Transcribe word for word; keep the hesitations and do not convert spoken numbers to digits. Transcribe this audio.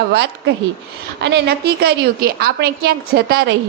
વાત કહી અને નક્કી કર્યું કે આપણે ક્યાંક જતા રહીએ.